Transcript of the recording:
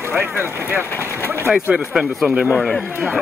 Nice way to spend a Sunday morning.